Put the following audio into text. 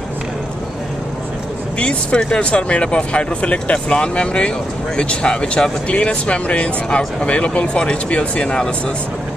These filters are made up of hydrophilic Teflon membrane, which are the cleanest membranes out available for HPLC analysis.